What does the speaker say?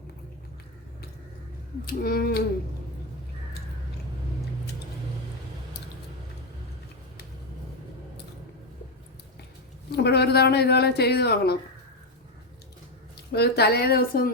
അപ്പോൾ ഒരു തവണ ഇതുപോലെ ചെയ്ത് നോക്കണം. ഒരു തലേ ദിവസം.